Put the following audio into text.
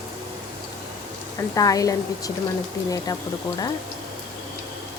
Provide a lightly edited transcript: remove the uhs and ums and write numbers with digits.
అంత ఆయిల్ అనిపించింది మనకు తినేటప్పుడు కూడా.